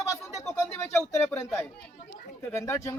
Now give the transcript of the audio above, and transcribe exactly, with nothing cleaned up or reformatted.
पासून ते कोकण दिवेच्या उत्तरेपर्यंत आहे. इतकं घनदाट जंगल.